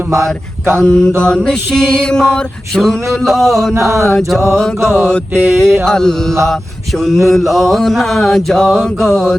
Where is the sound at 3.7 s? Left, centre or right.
Right.